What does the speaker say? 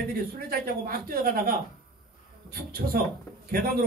애들이 술래잡기하고 막 뛰어가다가 툭 쳐서 계단으로.